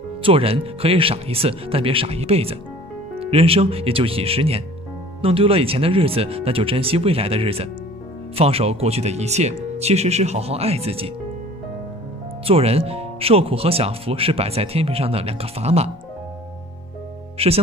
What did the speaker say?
做人可以傻一次，但别傻一辈子。人生也就几十年，弄丢了以前的日子，那就珍惜未来的日子。放手过去的一切，其实是好好爱自己。做人，受苦和享福是摆在天平上的两个砝码，是相。